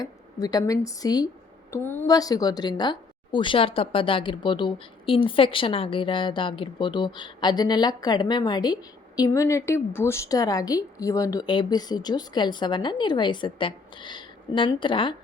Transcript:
Vitamin C ತುಂಬ ಸಿಗೋದ್ರಿಂದ ಹುಷಾರು ತಪ್ಪೋದಾಗಿರ್ಬೋದು, ಇನ್ಫೆಕ್ಷನ್ ಆಗಿರೋದಾಗಿರ್ಬೋದು, ಅದನ್ನೆಲ್ಲ ಕಡಿಮೆ ಮಾಡಿ ಇಮ್ಯುನಿಟಿ ಬೂಸ್ಟರ್ ಆಗಿ ಈ ಒಂದು ABC juice ಕೆಲಸವನ್ನು ನಿರ್ವಹಿಸುತ್ತೆ. ನಂತರ.